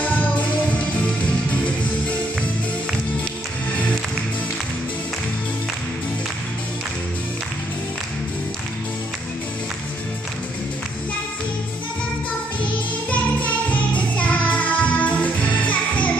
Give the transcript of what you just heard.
Для всіх toți copiii vesele. Ceau.